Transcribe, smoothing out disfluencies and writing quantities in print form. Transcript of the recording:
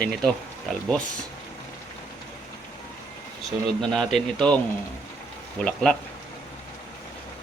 Ito, talbos. Sunod na natin itong bulaklak.